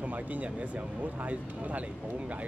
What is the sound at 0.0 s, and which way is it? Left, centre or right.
Speech, right.